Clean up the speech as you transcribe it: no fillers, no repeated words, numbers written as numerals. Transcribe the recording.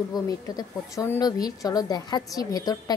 উঠবো। মেট্রোতে প্রচণ্ড ভিড়, চলো দেখাচ্ছি ভেতরটা।